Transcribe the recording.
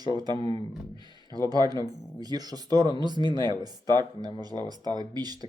Що там глобально в гіршу сторону, ну, змінились, так, вони, можливо, стали більш.